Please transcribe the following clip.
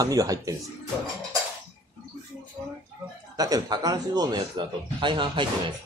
甘味料入ってるんですよ。だけど、宝酒造のやつだと大半入ってないです。